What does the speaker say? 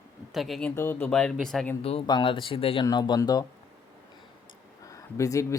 থেকে কিন্তু দুবাইয়ের ভিসা কিন্তু বাংলাদেশিদের জন্য বন্ধ। ভিজিট।